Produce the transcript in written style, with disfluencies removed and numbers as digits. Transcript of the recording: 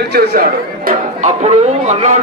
చేశాడు. అప్పుడు అన్నాడు.